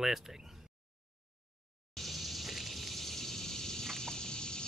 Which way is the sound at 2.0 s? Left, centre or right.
Centre.